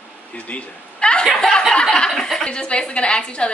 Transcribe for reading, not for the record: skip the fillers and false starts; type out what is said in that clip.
He's DJ. We're just basically gonna ask each other.